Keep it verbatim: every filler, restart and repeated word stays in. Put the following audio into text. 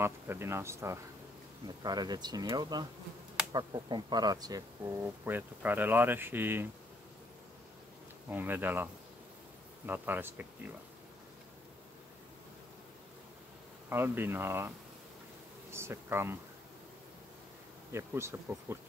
Matcă din asta de care dețin eu, dar fac o comparație cu puietul care îl are și vom vedea la data respectivă. Albina se cam e pusă pe furtun.